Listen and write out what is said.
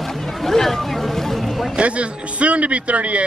This is soon to be 38.